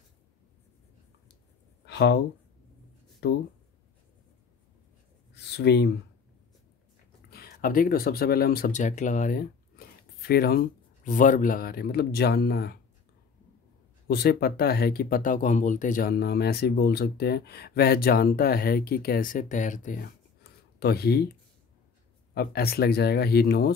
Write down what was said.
how to swim. अब देख रहे हो, सबसे पहले हम सब्जेक्ट लगा रहे हैं, फिर हम वर्ब लगा रहे हैं, मतलब जानना। उसे पता है कि, पता को हम बोलते हैं जानना। हम ऐसे भी बोल सकते हैं, वह जानता है कि कैसे तैरते हैं। तो ही, अब एस लग जाएगा, he knows.